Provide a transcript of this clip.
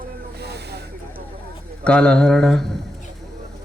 ಕಾಲಹರಣ.